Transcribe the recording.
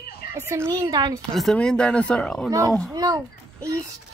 It's a mean dinosaur. It's a mean dinosaur. Oh no. No.